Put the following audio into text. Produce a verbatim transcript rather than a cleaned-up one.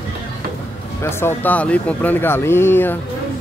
O pessoal tá ali comprando galinha.